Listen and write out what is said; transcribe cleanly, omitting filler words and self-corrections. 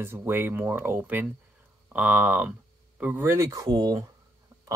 Is way more open. But really cool.